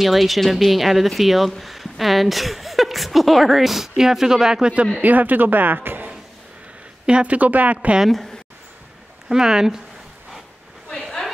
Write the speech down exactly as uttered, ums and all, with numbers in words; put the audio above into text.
Simulation of being out of the field and exploring. You have to go back with the, you have to go back. You have to go back, Pen. Come on. Wait, let